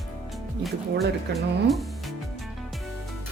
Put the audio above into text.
இது போல் இருக்கணும்.